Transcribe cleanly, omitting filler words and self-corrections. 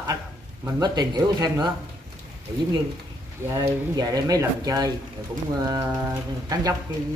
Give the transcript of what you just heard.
Mình mới tìm hiểu thêm nữa, thì giống như cũng về đây mấy lần chơi rồi cũng tán dốc.